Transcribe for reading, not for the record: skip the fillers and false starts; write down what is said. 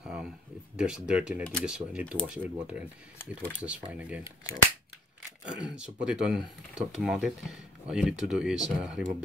If there's dirt in it, you just need to wash it with water and it works just fine again. So put it on to mount it. What you need to do is remove